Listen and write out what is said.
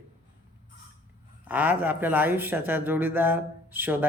आज आपल्याला आयुष्याचा जोडीदार शोधायचा.